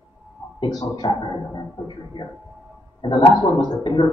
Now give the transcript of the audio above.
PixelTracker nomenclature here. And the last one was the finger